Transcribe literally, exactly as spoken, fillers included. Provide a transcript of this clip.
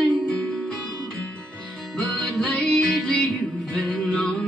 But lately you've been on.